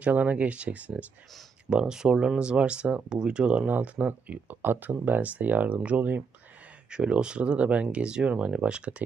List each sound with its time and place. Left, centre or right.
0.0 s speech: right
1.7 s speech: centre; by 6.2 s right
6.9 s speech: centre